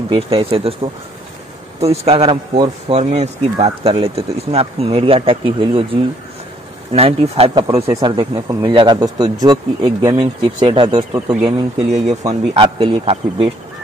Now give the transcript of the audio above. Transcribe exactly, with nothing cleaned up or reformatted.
Best है इसे दोस्तों। तो इसका अगर हम परफॉर्मेंस की बात कर लेते हैं तो इसमें आपको मीडियाटेक की हेलियो G ninety five का प्रोसेसर देखने को मिल जाएगा दोस्तों, जो कि एक गेमिंग चिपसेट है दोस्तों। तो गेमिंग के लिए ये फ़ोन भी आपके लिए काफ़ी बेस्ट।